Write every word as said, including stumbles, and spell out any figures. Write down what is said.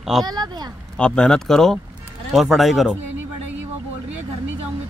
आप आप मेहनत करो और पढ़ाई करो। लेनी पड़ेगी, वो बोल रही है घर नहीं जाऊंगी।